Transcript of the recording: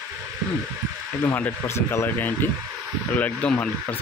একদম 100% colour guarantee, এগুলো একদম 100%।